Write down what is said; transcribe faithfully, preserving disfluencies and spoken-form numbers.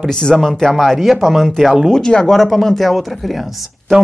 Precisa manter a Maria para manter a Lud e agora para manter a outra criança. Então,